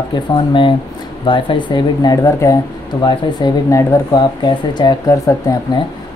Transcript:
आपके फ़ोन में wifi saved network है तो wifi saved network को आप कैसे चेक कर सकते हैं अपने।